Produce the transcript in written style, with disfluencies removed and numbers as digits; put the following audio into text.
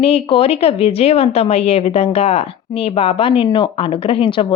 నీ కోరిక విజయవంతమయ్యే విధంగా నీ బాబా నిన్ను అనుగ్రహించబో.